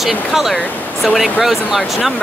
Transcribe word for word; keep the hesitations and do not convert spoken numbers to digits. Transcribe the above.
In color, so when it grows in large numbers,